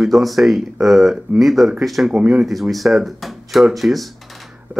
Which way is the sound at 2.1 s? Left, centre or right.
Centre.